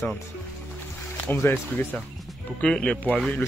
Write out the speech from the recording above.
On vous a expliqué ça pour que les poivriers, le